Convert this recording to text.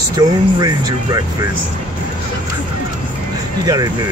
Stone Ranger breakfast. You gotta admit it.